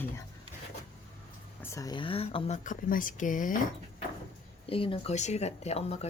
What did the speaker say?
서야, 엄마 커피 마실게. 여기는 거실 같아. 엄마.